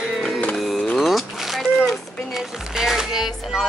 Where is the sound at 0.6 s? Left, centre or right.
Centre.